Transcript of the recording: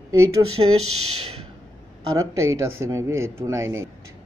এইটও শেষ, আর একটা 8 আছে মেবি, 298।